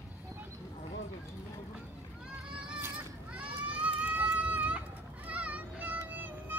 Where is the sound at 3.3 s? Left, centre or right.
Centre.